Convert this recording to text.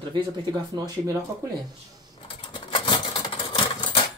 Outra vez eu apertei o garfo, não achei melhor com a colher.